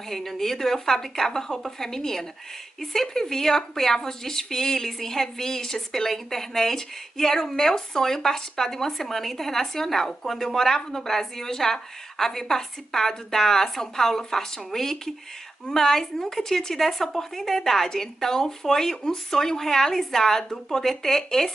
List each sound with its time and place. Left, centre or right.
0.1 s speech: centre